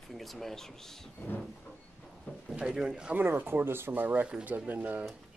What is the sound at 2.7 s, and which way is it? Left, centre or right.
Speech, centre.